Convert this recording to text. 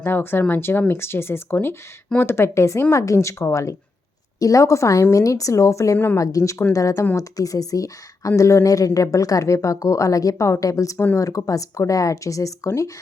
ఒకసారి మంచిగా మిక్స్ చేసేసుకొని మూత పెట్టేసి మగ్గించుకోవాలి. ఇలా ఒక 5 మినిట్స్లో ఫ్లేమ్లో మగ్గించుకున్న తర్వాత మూత తీసేసి అందులోనే 2 రెబ్బలు కరివేపాకు, అలాగే పావు టేబుల్ స్పూన్ వరకు పసుపు కూడా యాడ్ చేసేసుకొని.